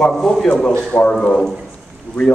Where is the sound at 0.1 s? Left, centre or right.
Centre.